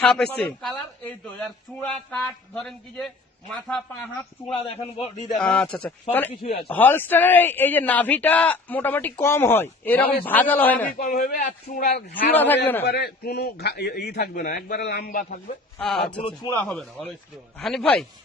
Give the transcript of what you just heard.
সাপ এসছে। কালার এই তো, আর চূড়া কাঠ ধরেন কি যে মাথা পা হাত চূড়া দেখেন, বডি দেখেন। আচ্ছা আচ্ছা, সবকিছুই আছে। হলস্টাইনের এই যে নাভিটা মোটামুটি কম হয়, এরকম ভাজালো হয় না, কম হবে, আর চূড়ার চূড়া থাকবে না, একবারে কোনো ই থাকবে না, একবারে লম্বা থাকবে, আর কোনো চূড়া হবে না। হানিফ ভাই।